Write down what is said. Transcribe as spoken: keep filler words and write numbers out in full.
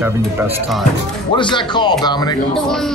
Having the best time. What is that called, Dominic? The one.